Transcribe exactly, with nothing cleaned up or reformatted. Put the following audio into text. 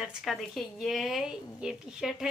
दक्ष का देखिए ये ये टी शर्ट है।